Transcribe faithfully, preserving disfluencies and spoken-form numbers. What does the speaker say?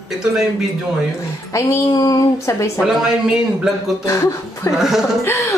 Ito na yung video ngayon eh. I mean, sabay-sabay. Walang I mean, vlog ko to.